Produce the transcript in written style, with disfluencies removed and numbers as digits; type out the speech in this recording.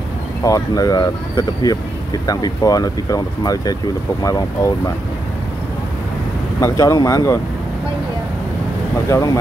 ថតនៅទិដ្ឋភាពគេតាំងពិព័រណ៍នៅទីក្រុងតាខ្មៅចែកជូនឪពុកម៉ែបងប្អូនបាទ។ មកកញ្ចក់ហ្នឹងប៉ុន្មានកូន? 3រៀល។ មកកញ្ចក់ហ្នឹង។